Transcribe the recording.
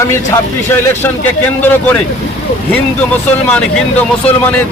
আমি 26 ইলেকশনকে কেন্দ্র করে হিন্দু মুসলমান হিন্দু মুসলমানের।